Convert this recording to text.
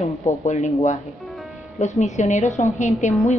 Un poco el lenguaje. Los misioneros son gente muy